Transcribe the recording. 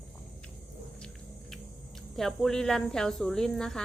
แถวบุรีรัมย์แถวสุรินทร์นะคะ